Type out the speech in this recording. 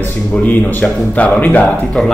Il simbolino, si appuntavano i dati, tornavano.